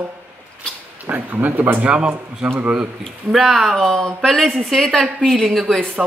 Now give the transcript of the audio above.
Ecco, mentre mangiamo usiamo i prodotti. Bravo, pelle si seta il peeling questo.